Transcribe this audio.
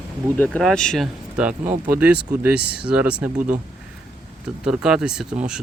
Буде краще. Так, ну по диску десь зараз не буду торкатися, тому що.